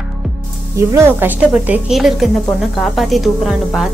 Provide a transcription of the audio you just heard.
இவ்வளோ கஷ்டப்பட்டு கீழே இருக்க இந்த பொண்ணை காப்பாத்தி தூக்குறான்னு பார்த்தா.